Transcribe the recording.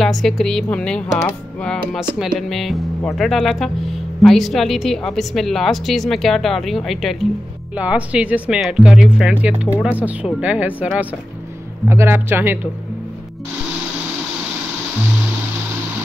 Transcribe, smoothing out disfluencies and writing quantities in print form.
Glass के करीब हमने half Musk melon में वाटर डाला था, आइस डाली थी। अब इसमें लास्ट चीज़ मैं क्या डाल रही हूँ, I tell you. Last चीज़ इसमें ऐड कर रही हूँ फ्रेंड्स, ये थोड़ा सा सोडा है, ज़रा सा, अगर आप चाहें तो।